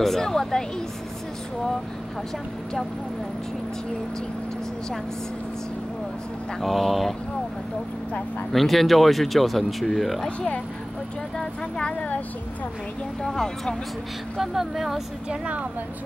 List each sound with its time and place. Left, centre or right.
0.0 s speech: centre
6.6 s speech: centre
8.5 s speech: centre
11.3 s speech: left
13.2 s speech: centre
14.3 s speech: centre
15.2 s a woman's voice: right